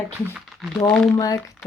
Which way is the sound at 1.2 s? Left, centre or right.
Left.